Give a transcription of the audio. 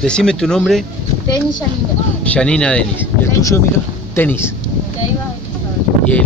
Decime tu nombre. Tenis Yanina. Yanina Denis. ¿Y el tuyo, mija? Tenis. ¿Y